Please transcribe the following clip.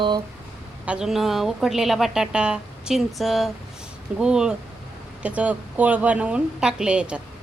अजून उकडलेला बटाटा, चिंच, गूळ, त्याचं कोळ बनवून टाकलं याच्यात.